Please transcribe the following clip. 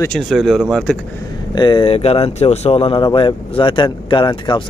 için söylüyorum artık, garanti olsa olan arabaya zaten garanti kapsamı.